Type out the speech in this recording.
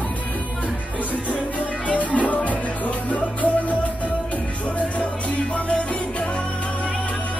এসেছে।